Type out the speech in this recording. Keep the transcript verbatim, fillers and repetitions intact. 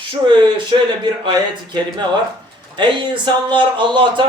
Şu şöyle bir ayet-i kerime var. Ey insanlar, Allah'tan